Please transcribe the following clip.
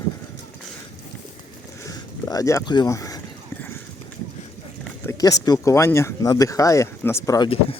Та, дякую вам. Таке спілкування надихає насправді.